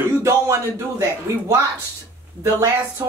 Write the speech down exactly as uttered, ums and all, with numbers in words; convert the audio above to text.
You don't want to do that. We watched the last